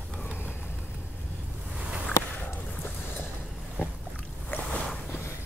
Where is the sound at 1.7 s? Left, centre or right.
Right.